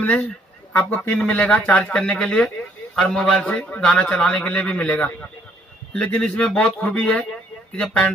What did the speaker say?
आपको पिन मिलेगा चार्ज करने के लिए और मोबाइल से गाना चलाने के लिए भी मिलेगा। लेकिन इसमें बहुत खूबी है कि जब पेन।